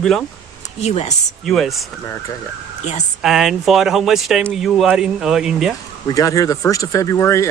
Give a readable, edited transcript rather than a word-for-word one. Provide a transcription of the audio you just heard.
Belong? US. US. America, yeah. Yes. And for how much time you are in India? We got here the 1st of February.